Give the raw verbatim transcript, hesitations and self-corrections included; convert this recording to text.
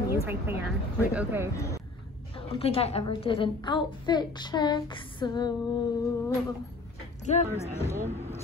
Right there. Like, okay. I don't think I ever did an outfit check, so yeah.